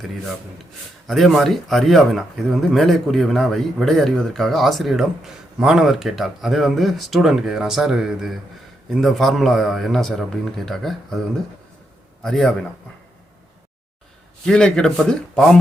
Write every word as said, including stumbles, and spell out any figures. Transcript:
தெரியுதா அப்படின்ட்டு. அதே மாதிரி அரியா வினா. இது வந்து மேலே கூறிய வினாவை விடை அறிவதற்காக ஆசிரியரிடம் மாணவர் கேட்டால், அதே வந்து ஸ்டூடெண்ட் கேட்குறான், சார் இது இந்த ஃபார்முலா என்ன சார் அப்படின்னு கேட்டாக்க அது வந்து அரியா வினா. கீழே கிடப்பது பாம்பு.